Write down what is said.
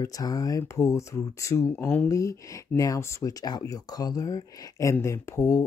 Time, pull through 2 only. Now switch out your color and then pull.